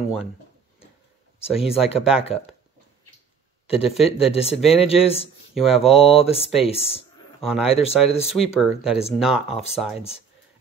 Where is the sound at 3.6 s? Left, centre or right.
Centre.